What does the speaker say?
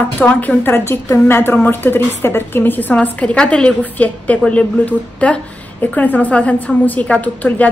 Fatto anche un tragitto in metro molto triste perché mi si sono scaricate le cuffiette con le Bluetooth e quindi sono stata senza musica tutto il viaggio.